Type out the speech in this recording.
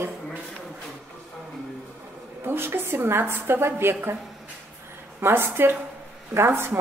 Пушка 17 века. Мастер Ганс.